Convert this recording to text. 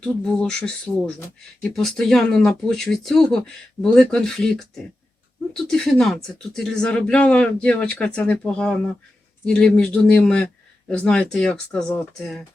Тут було щось сложно. І постійно на почві цього були конфлікти. Ну, тут і фінанси, тут і заробляла дівчинка ця непогано, і між ними, знаєте, як сказати,